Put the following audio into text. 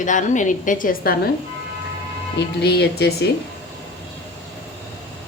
విధానం నేను ఇట్నే చేస్తాను. ఇడ్లీ వచ్చేసి.